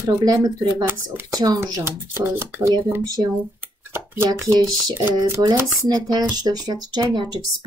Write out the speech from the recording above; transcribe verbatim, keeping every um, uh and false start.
problemy, które Was obciążą. Pojawią się jakieś bolesne też doświadczenia czy wspomnienia.